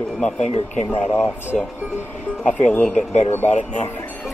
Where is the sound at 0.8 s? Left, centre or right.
Left.